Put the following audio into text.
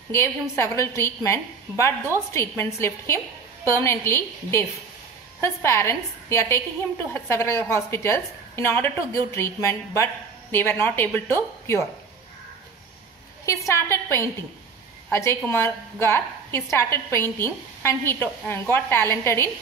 Gave him several treatments, but those treatments left him permanently deaf. His parents, they are taking him to several hospitals in order to give treatment, but they were not able to cure. He started painting. Ajay Kumar Garg, he started painting and he got talented in